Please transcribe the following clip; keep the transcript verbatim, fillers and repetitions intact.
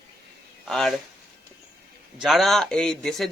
আর যারা এই দেশের।